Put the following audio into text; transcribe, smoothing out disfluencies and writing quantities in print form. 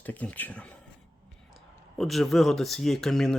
Таким чином. Отже, вигода цієї камінної.